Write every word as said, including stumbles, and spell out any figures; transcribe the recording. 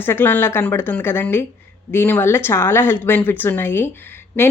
శకలంలా కనబడుతుంది కదండి. దీనివల్ల చాలా హెల్త్ బెనిఫిట్స్ ఉన్నాయి. నేను.